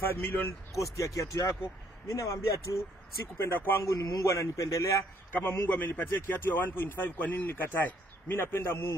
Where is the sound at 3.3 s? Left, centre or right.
Left.